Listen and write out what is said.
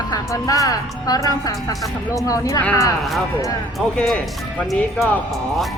ขาฮอนด้าพระราม3สาขาสำโรงเรานี่แหละค่ะ ครับผมโอเค วันนี้ก็ขอ